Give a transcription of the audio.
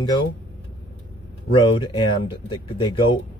Road, and they go.